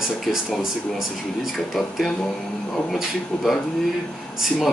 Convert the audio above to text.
Essa questão da segurança jurídica está tendo alguma dificuldade de se manter.